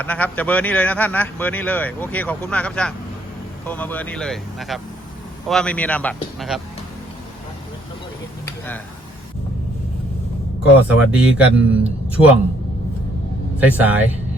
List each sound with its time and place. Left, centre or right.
0.0 s speech: centre
10.8 s speech: centre
13.6 s speech: centre